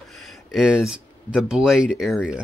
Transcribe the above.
is the blade area.